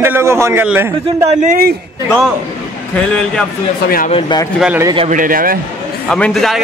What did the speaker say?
लोगों को फोन कर ले। तो खेल वेल के अब सब यहाँ पे बैठ चुका है लड़के कैफेटेरिया में। अब इंतजार।